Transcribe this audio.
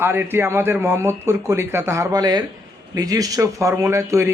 আর এটি আমাদের মোহাম্মদপুর কলিকাতা হারবালের নিজস্ব ফর্মুলায় তৈরি।